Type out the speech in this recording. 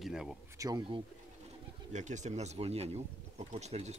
Ginęło. W ciągu, jak jestem na zwolnieniu, około 40.